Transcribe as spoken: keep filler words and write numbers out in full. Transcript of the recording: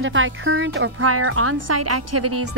Identify current or prior on-site activities.